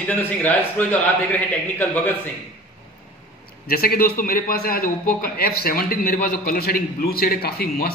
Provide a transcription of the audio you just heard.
जितेंद्र सिंह राजपुरोहित और आप देख रहे हैं टेक्निकल भगत सिंह। जैसे कि दोस्तों मेरे पास है आज ओप्पो का F17, मेरे पास जो colour shading blue shade है काफी मस्त।